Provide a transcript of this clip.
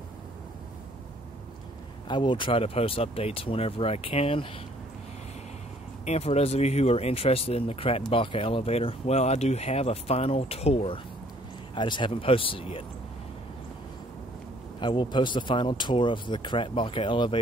I will try to post updates whenever I can. And for those of you who are interested in the Kratbocke elevator, well, I do have a final tour. I just haven't posted it yet. I will post the final tour of the Kratbocke elevator.